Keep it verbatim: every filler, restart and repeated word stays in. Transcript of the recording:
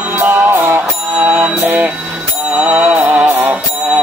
Ame.